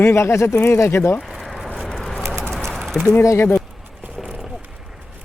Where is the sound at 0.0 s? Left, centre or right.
Left.